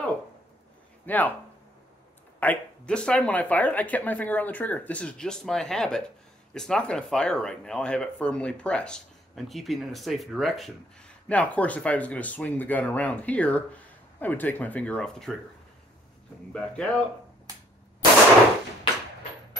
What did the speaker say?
Now, this time when I fired, I kept my finger on the trigger. This is just my habit. It's not going to fire right now. I have it firmly pressed. I'm keeping it in a safe direction. Now, of course, if I was going to swing the gun around here, I would take my finger off the trigger. Coming back out.